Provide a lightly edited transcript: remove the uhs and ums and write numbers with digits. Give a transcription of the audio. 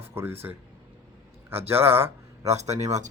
করে দিছে। আর যারা রাস্তায় নেমে।